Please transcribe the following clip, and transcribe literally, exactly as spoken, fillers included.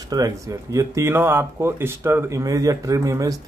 Stir axial, ये तीनों आपको स्टर इमेज या ट्रिम इमेज।